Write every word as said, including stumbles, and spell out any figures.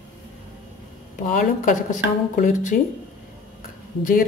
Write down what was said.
பாலும் கசகசாவும் குளிர்ச்சி, ஜீரகம்.